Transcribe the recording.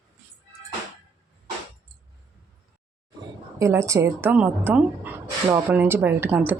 ఇలా చేత్తో మొత్తం లోపల నుంచి బయటకు అంతా.